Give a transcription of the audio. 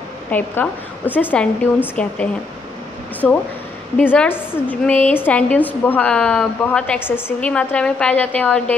Type का, उसे sand dunes कहते हैं। सो डिजर्ट्स में सैंड ड्यून्स बहुत, बहुत एक्सेसिवली मात्रा में पाए जाते हैं और।